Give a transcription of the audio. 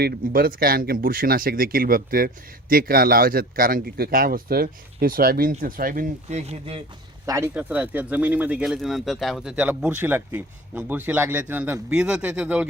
बरंच काय आणखी बुरशीनाशक देखील बघतोय, ते का लावायचं, कारण की काय असतं हे सोयाबीनचे हे जे काडी कचरा आहे त्या जमिनीमध्ये गेल्याच्या नंतर काय होतं, त्याला बुरशी लागते. बुरशी लागल्याच्या नंतर बीज त्याच्याजवळ.